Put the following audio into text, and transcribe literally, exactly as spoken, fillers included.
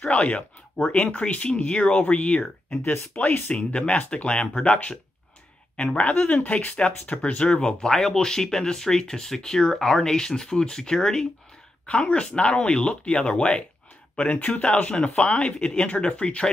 Australia were increasing year over year and displacing domestic lamb production. And rather than take steps to preserve a viable sheep industry to secure our nation's food security, Congress not only looked the other way, but in two thousand five, it entered a free trade